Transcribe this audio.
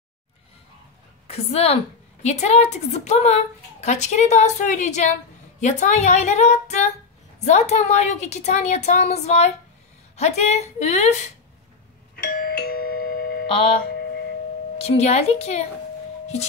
Kızım, yeter artık, zıplama. Kaç kere daha söyleyeceğim. Yatağın yayları attı. Zaten var yok iki tane yatağımız var. Hadi üf. Aa, kim geldi ki? Hiç.